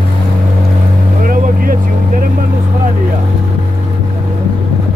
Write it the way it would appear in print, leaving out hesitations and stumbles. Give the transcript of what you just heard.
Tura wagi ad tt-yewwet alamma n Ustṛalya.